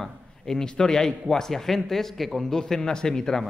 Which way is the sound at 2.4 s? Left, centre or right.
Centre.